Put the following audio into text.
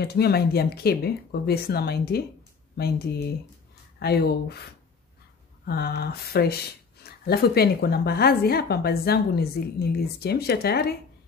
Natumia mahindi ya mkebe kwa vile sina mahindi hayo fresh. Alafu pia niko na mbaazi hapa, mbaazi zangu nilizichemsha tayari.